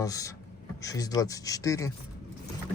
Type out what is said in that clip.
У нас 6.24.